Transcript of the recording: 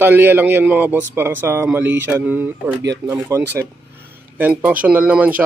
Talya lang yan mga boss para sa Malaysian or Vietnam concept. And functional naman siya.